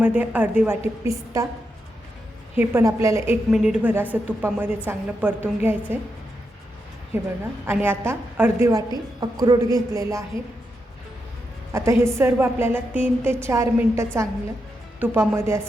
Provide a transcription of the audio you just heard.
मध्ये अर्धी वाटी पिस्ता, हे पण आपल्याला 1 मिनिटभर असं तुपामध्ये चांगलं परतून घ्यायचं आहे. हे बघा, आणि आता अर्धी वाटी अक्रोड घेतलेला आहे. आता हे सर्व आपल्याला 3 ते 4 मिनटं चांगलं तुपामध्ये असं.